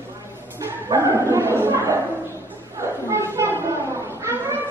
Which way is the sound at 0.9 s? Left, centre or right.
Right.